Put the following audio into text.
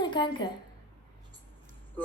Kanka.